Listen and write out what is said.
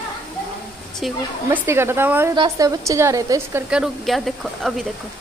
चीकू मस्ती कर रहा था वहाँ रास्ते में, बच्चे जा रहे थे इस करके रुक गया। देखो अभी देखो।